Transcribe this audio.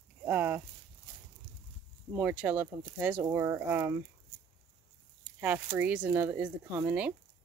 Morchella punctipes, or half freeze, another is the common name.